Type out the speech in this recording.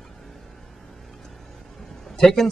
Taken